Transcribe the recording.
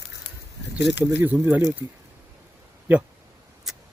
Actually कलरची zombie झाली होती. या.